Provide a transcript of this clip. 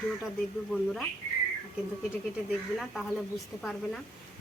ভিডিওটা দেখবে বন্ধুরা, কিন্তু কেটে কেটে দেখবে না, তাহলে বুঝতে পারবে না।